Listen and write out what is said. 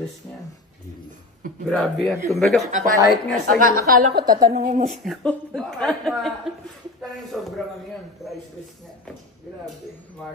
Niya. Grabe yan. Kumbaga, kahit nga sa Akala ko tatanungin mo siguro. Kahit talagang sobrang ano yan, priceless niya. Grabe.